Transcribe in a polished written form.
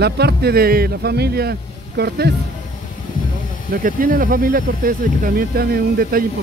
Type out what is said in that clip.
La parte de la familia Cortés, lo que tiene la familia Cortés es que también tiene un detalle importante.